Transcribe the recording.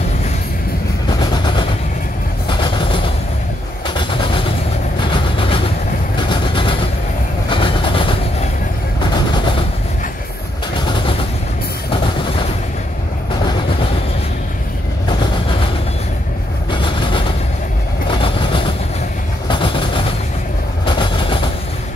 (no speech)